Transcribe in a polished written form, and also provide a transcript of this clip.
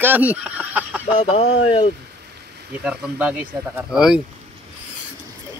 kan. Bye-bye. Di karton bagay sa takarton. Ay.